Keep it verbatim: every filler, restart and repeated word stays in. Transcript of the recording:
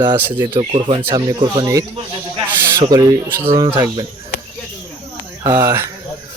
আছে, যেহেতু কোরবানি সামনে কোরবানি ঈদ, সকলেই সচেতন থাকবেন। আহ।